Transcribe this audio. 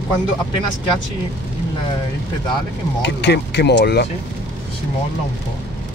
Quando appena schiacci il pedale che molla. Che molla. Sì, si molla un po'.